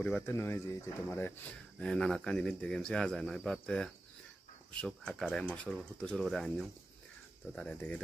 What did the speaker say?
Guribatte noi je tomare nanakkan jinis degem se hajai noi, batte suk hakkare mo sor, hutto sor guri anyong. To tare degei.